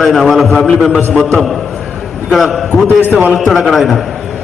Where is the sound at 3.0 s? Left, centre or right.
Right.